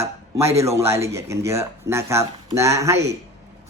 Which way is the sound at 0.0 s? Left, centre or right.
Centre.